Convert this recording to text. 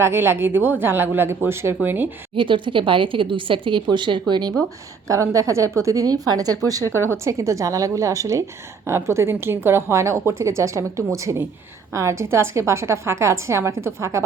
আগে লাগিয়ে দেবো, জানলাগুলো আগে পরিষ্কার করে নিই, ভিতর থেকে বাইরে থেকে দুই সাইড থেকে পরিষ্কার করে নিব। কারণ দেখা যায় প্রতিদিনই ফার্নিচার পরিষ্কার করা হচ্ছে, কিন্তু জানালাগুলো আসলে প্রতিদিন ক্লিন করা হয় না। ওপর থেকে জাস্ট আমি একটু মুছে নিই। আর যেহেতু আজকে বাসাটা ফাঁকা আছে, আমার কিন্তু ফাঁকা।